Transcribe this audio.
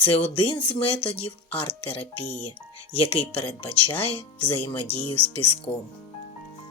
Це один з методів арт-терапії, який передбачає взаємодію з піском.